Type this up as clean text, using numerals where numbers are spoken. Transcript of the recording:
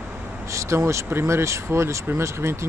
Estão as primeiras folhas, os primeiros rebentinhos.